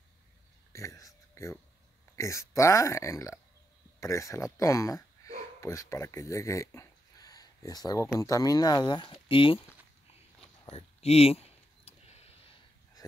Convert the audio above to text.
Que está en la presa La Toma, pues para que llegue esta agua contaminada, y aquí se